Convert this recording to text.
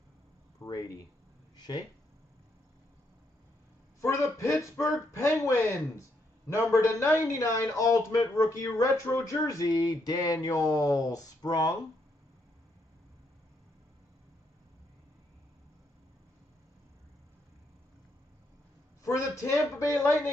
Brady Skjei. For the Pittsburgh Penguins, number to 99 Ultimate Rookie Retro Jersey, Daniel Sprong. For the Tampa Bay Lightning,